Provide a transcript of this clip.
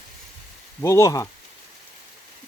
Волога.